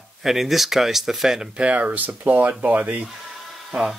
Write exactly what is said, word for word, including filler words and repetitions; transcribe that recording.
And in this case, the phantom power is supplied by the uh,